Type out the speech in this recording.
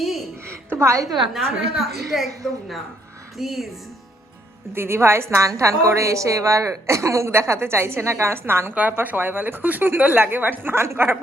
তো ভালোই তো লাগছে। না না না, এটা একদম না, প্লিজ। দিদি ভাই স্নান টান করে এসে এবার মুখ দেখাতে চাইছে না, কারণ স্নান করার পর সবাই বলে খুব সুন্দর লাগে, বাট স্নান করার।